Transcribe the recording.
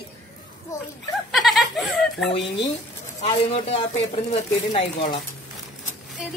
പോയിങ്ങി ആദ്യം തൊട്ട് ആ പേപ്പറിൽ നിന്ന് വെത്തിയിട്ടുണ്ടായിക്കോളാം.